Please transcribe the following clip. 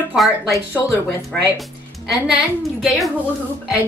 Apart, like shoulder width, right? And then you get your hula hoop and